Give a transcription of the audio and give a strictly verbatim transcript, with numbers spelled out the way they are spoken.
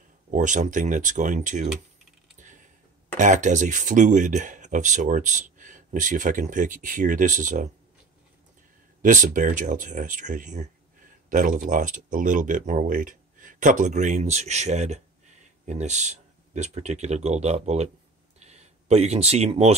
or something that's going to act as a fluid of sorts. Let me see if I can pick here. This is a this is a bare gel test right here. That'll have lost a little bit more weight. A couple of grains shed in this, this particular Gold Dot bullet. But you can see most